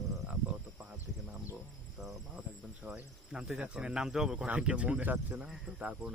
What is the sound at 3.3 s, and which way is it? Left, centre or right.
Speech, centre.